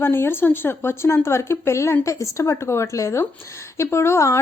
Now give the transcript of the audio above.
Years వచ్చినంత వరకు పెళ్ళి అంటే ఇష్టపట్టుకోవట్లేదు. ఇప్పుడు.